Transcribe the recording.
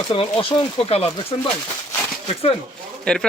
অসংখ্য কালার দেখছেন ভাই, দেখছেন? এর।